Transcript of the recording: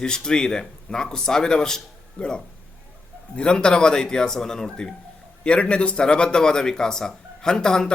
History ಇದೆ. 4000 ವರ್ಷಗಳ ನಿರಂತರವಾದ ಇತಿಹಾಸವನ್ನು ನೋಡ್ತೀವಿ. ಎರಡನೇದು ಸ್ತರಬದ್ಧವಾದ ವಿಕಾಸ. ಹಂತ ಹಂತ.